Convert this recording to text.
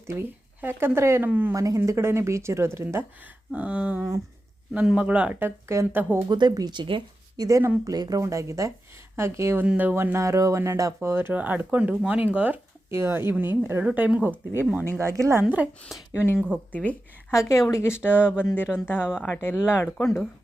ಯಾಕಂದರೆ ನಮ್ಮ ಮನೆ ಹಿಂದ್ಗಡೆನೇ ಬೀಚ್ ಇರೋದ್ರಿಂದ ನನ್ನ ಮಗಳು ಆಟಕ್ಕೆ ಅಂತ ಹೋಗೋದೇ ಬೀಚಿಗೆ. ಇದೇ ನಮ್ಮ ಪ್ಲೇ ಗ್ರೌಂಡ್ ಆಗಿದೆ. ಹಾಗೆ ಒಂದು 1 hour, 1.5 hour ಆಡಿಕೊಂಡು morning R evening ಎರಡು ಟೈಮ್ಗೆ ಹೋಗ್ತೀವಿ. ಮಾರ್ನಿಂಗ್ ಆಗಿಲ್ಲ ಅಂದರೆ ಈವ್ನಿಂಗ್ ಹೋಗ್ತೀವಿ. ಹಾಗೆ ಅವಳಿಗೆ ಇಷ್ಟ ಬಂದಿರೋಂತಹ ಆಟ ಎಲ್ಲ ಆಡಿಕೊಂಡು.